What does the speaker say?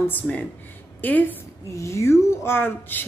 Announcement. If you are